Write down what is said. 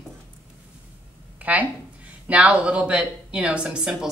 Okay, now a little bit, you know, some simple